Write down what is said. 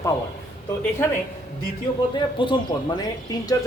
পাওয়ার। তো এখানে দ্বিতীয় পদে প্রথম পদ মানে তিনটা।